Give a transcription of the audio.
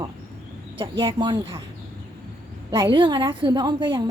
จะแยกม่อนค่ะ หลายเรื่องอะนะคือแม่อ้อมก็ยัง